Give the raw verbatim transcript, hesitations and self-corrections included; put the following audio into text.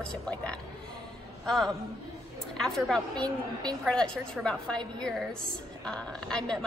Worship like that. Um, after about being, being part of that church for about five years, uh, I met my